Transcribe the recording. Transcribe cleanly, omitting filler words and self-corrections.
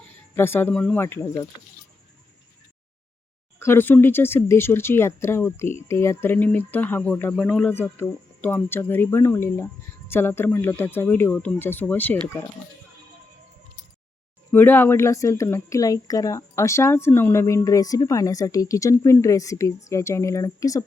प्रसाद म्हणून वाटला जातो. खरसुंडीच्या सिद्धेश्वरची यात्रा होती, ते यात्रेनिमित्त हा घोटा बनवला जातो. तो आमच्या घरी बनवलेला. चला तर म्हटलं त्याचा व्हिडिओ तुमच्यासोबत शेअर करावा. व्हिडिओ आवडला असेल तर नक्की लाईक करा. अशाच नवनवीन रेसिपी पाहण्यासाठी kitchen queen recipes या चॅनेलला नक्की.